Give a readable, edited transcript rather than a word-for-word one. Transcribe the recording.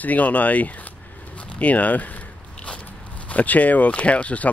Sitting on a chair or a couch or something.